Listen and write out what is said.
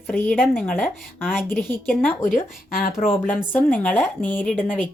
Freedom നിങ്ങൾ ആഗ്രഹിക്കുന്ന ഒരു പ്രോബ്ലംസും നിങ്ങൾ നേരിടുന്ന.